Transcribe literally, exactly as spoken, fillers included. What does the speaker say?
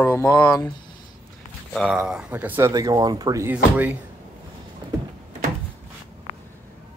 Them on. Uh, like I said, they go on pretty easily.